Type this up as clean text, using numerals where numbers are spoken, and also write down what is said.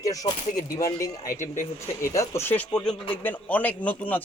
সব থেকে ডিমান্ডিং আইটেমটাই হচ্ছে এটা। তো শেষ পর্যন্ত দেখবেন, অনেক নতুন।